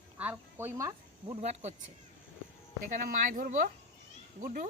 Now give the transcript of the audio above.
আর কই মাছ বুটভাট করছে। এখানে মাছ ধরবো গুড্ডু।